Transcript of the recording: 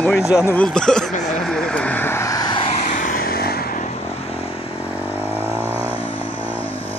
Oyuncağını buldu. Hemen ayağını yere koyuyor.